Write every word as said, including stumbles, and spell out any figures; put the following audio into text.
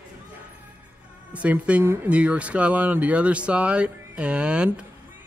Same thing, New York skyline on the other side, and